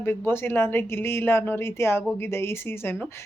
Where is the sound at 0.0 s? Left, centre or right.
Left.